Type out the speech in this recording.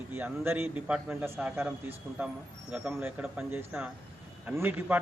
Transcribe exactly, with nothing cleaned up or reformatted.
అందరి డిపార్ట్మెంట్ల సహకారం తీసుకుంటాము. గతంలో ఎక్కడ పనిచేసినా అన్ని డిపార్ట్మెంట్.